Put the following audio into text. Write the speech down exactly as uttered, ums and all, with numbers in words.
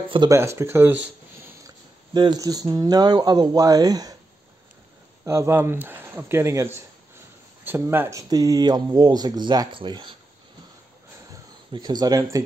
For the best, because there's just no other way of um of getting it to match the um, walls exactly, because I don't think.